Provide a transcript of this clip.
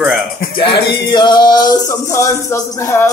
Daddy sometimes doesn't have.